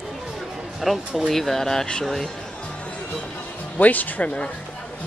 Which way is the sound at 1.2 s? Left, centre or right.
Centre.